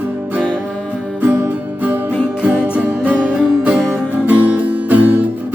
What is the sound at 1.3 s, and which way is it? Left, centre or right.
Music, right.